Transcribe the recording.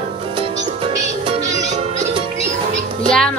Yeah.